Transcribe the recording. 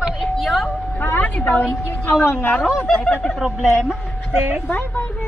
Ityo? Paano daw? Awang nga ron. Ay, pati problema. Bye-bye.